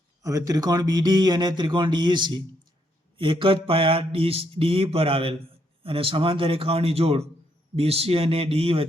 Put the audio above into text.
હવે ત્રિકોણ બીડી અને ત્રિકોણ ડીઈસી એક જ પાયા ડીઈ પર આવેલ અને સમાંતર રેખાઓની જોડ બીસી અને ડીઈ.